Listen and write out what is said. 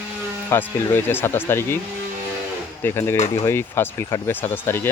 First field রয়েছে 27 তারিখই, তো এখান থেকে রেডি হয়েই ফার্স্ট ফিল্ড খাটবে 27 তারিখে।